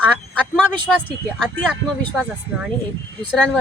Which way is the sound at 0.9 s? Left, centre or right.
Centre.